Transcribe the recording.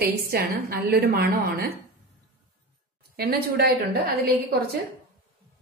ടേസ്റ്റാണ്, നല്ലൊരു മണമാണ്. എണ്ണ ചൂടായിട്ടുണ്ട്. അതിലേക്ക് കുറച്ച്